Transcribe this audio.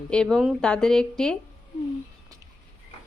এবং তাদের একটি।